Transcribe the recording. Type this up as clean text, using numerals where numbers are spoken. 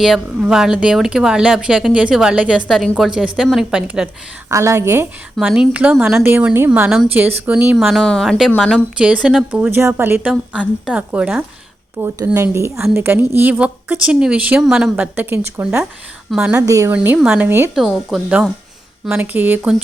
వాళ్ళ దేవుడికి వాళ్ళే అభిషేకం చేసి వాళ్ళే చేస్తారు, ఇంకోళ్ళు చేస్తే మనకి పనికిరాదు. అలాగే మన ఇంట్లో మన దేవుణ్ణి మనం చేసుకుని మనం అంటే మనం చేసిన పూజా ఫలితం అంతా కూడా పోతుందండి. అందుకని ఈ ఒక్క చిన్న విషయం మనం బద్దకించకుండా మన దేవుణ్ణి మనమే తోముకుందాం. మనకి కొంచెం.